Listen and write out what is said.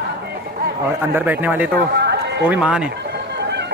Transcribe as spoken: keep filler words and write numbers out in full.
और अंदर बैठने वाले तो वो भी महान है।